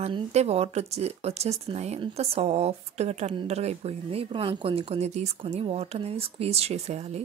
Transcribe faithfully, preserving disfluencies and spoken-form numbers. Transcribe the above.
అంటే వాటర్ వచ్చి వచ్చేస్తున్నాయి, ఎంత సాఫ్ట్గా టెండర్గా అయిపోయింది. ఇప్పుడు మనం కొన్ని కొన్ని తీసుకొని వాటర్ అనేది స్క్వీజ్ చేసేయాలి.